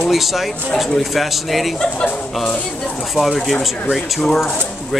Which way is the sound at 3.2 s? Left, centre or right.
Right.